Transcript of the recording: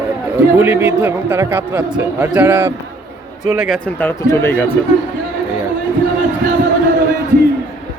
গুলিবিদ্ধ এবং তারা কাতরাচ্ছে। আর যারা চলে গেছেন তারা তো চলেই গেছেন। এই আর কি।